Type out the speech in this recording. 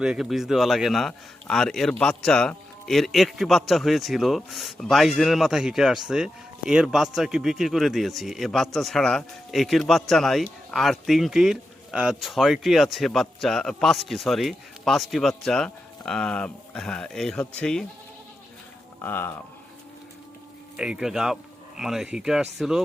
একে বীজ দেওয়া লাগে না। আর এর বাচ্চা, এর একটি বাচ্চা হয়েছিল, 22 দিনের মাথায় হিটে আসছে। এর বাচ্চাকে বিক্রি করে দিয়েছি। এ বাচ্চা ছাড়া এটির বাচ্চা নাই। আর তিনটির ছয়টি আছে বাচ্চা, পাঁচটি, সরি, পাঁচটি বাচ্চা। হ্যাঁ, এই হচ্ছেই এইটা গা মানে হিটে আসছিল।